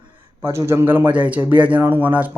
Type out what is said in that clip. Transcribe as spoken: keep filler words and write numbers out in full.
પાછું જંગલમાં જાય છે. બે જણાનું અનાજ.